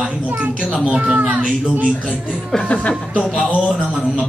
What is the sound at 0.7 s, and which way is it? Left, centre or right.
Speech, right.